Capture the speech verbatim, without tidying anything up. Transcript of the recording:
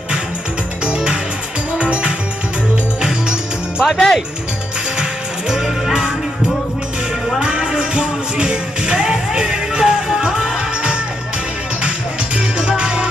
快飛！